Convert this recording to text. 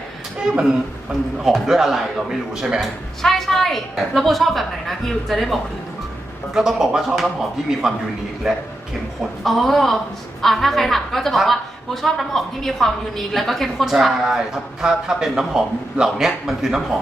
เอ๊ะมันหอมด้วยอะไรเราไม่รู้ใช่ไหม ใช่ใช่แล้วโบชอบแบบไหนนะพี่จะได้บอกคนอื่นถูก ก็ต้องบอกว่าชอบน้ำหอมที่มีความ unique และเข้มข้น อ๋อถ้าใครถามก็จะบอกว่าโบชอบน้ำหอมที่มีความ unique แล้วก็เข้มข้น ใช่ ค่ะ ถ้าเป็นน้ำหอมเหล่าเนี้ยมันคือน้ำหอม